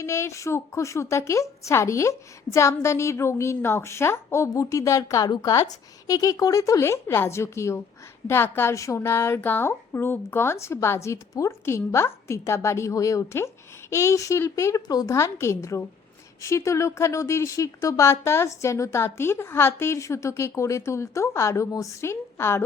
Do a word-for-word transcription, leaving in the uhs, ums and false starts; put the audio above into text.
এর সূক্ষ্ম সুতাকে ছাড়িয়ে জামদানির রঙিন নকশা ও বুটিদার কারুকাজ একে করে তোলে রাজকীয়। ঢাকার সোনারগাঁও, রূপগঞ্জ, বাজিতপুর কিংবা তিতাবাড়ি হয়ে ওঠে এই শিল্পের প্রধান কেন্দ্র। শীতলক্ষ্যা নদীর সিক্ত বাতাস যেন তাঁতির হাতের সুতোকে করে তুলত আরও মসৃণ, আরও।